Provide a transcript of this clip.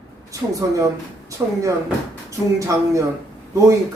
청소년, 청년, 중장년, 노인.